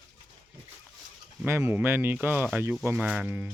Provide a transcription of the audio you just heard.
แม่หมูแม่นี้ก็อายุประมาณ